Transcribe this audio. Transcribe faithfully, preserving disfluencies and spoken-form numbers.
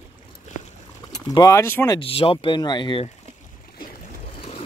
Bro, I just want to jump in right here.